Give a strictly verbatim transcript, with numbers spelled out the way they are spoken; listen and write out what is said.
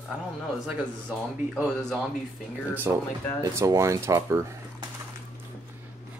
I don't know. It's like a zombie. Oh, the zombie finger or something It's a, like that. It's a wine topper.